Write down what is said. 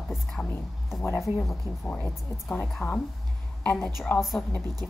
Is coming. That whatever you're looking for, it's going to come, and that you're also going to be given.